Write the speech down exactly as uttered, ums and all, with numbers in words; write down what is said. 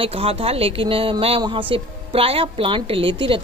कहा था, लेकिन मैं वहाँ से प्राय प्लांट लेती रहती।